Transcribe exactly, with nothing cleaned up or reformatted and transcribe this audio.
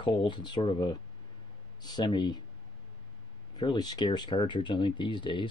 Colt. It's sort of a semi, fairly scarce cartridge, I think, these days.